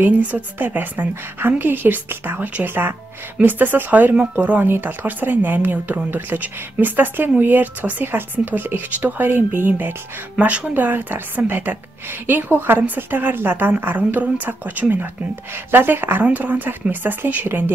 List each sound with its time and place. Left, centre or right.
0.0 s speech: right